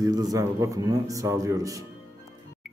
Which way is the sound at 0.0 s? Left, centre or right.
Centre.